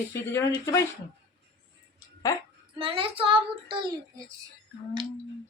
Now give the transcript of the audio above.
স্মৃতির জন্য লিখতে পারিস নি? হ্যাঁ। মানে সব উত্তর লিখেছি।